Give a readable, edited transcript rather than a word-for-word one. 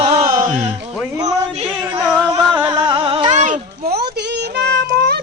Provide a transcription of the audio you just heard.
ওই মদিনাওয়ালা। মদিনা।